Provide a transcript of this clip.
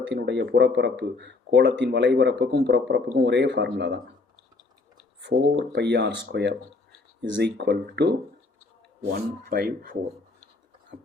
கோளத்தினுடைய புறப்பரப்பு, கோளத்தின் வளைபரப்புக்கும் புறப்பரப்புக்கும் ஒரே ஃபார்முலா தான். 4 pi r square is equal to 154.